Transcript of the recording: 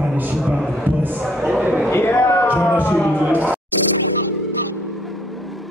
She about to bust. Yeah. Drop that shit, DJ.